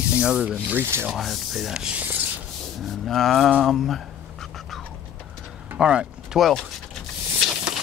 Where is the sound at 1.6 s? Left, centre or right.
Centre.